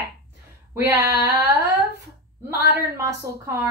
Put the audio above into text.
We have modern muscle car.